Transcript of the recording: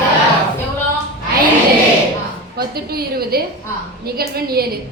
எவ்வளோ? 5. 10 to 20. நிகழ்வெண் 7.